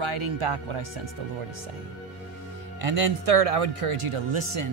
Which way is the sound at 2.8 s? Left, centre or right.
Right.